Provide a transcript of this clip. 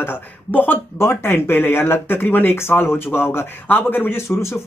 था बहुत बहुत टाइम पहले यार, तकरीबन एक साल हो चुका होगा। आप अगर मुझे शुरू से